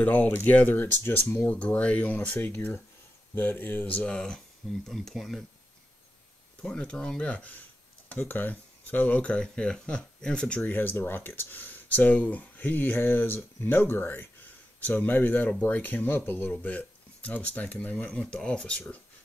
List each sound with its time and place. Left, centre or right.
0.0 s speech: left; by 5.4 s centre
6.6 s speech: centre
10.6 s speech: left; by 18.9 s centre